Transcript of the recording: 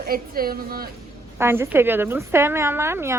Et reyonuna Bence seviyordur. Bunu sevmeyen var mı ya?